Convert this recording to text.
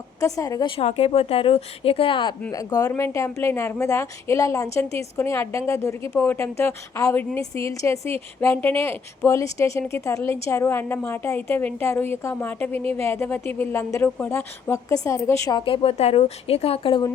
ఒక్కసారిగా షాక్ అయిపోతారు. ఇక గవర్నమెంట్ ఎంప్లాయ్ నర్మద ఇలా లంచం తీసుకుని అడ్డంగా దొరికిపోవటంతో ఆవిడని సీల్ చేసి వెంటనే పోలీస్ స్టేషన్కి తరలించారు అన్న మాట అయితే వింటారు. ఇక ఆ మాట విని వేదవతి వీళ్ళందరూ కూడా ఒక్కసారిగా షాక్ అయిపోతారు. ఇక అక్కడ ఉన్న.